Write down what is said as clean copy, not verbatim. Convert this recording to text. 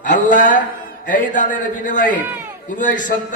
আল্লাহ, এই দানের বিনিময়ে তুমি ওই সন্তান।